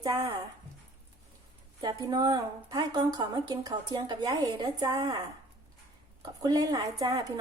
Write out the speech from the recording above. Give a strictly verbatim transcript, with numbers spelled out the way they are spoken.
จ้า จ้าพี่น้องพายกองเขามากินข้าวเที่ยงกับยายเอเด้อจ้า ขอบคุณหลายๆจ้าพี่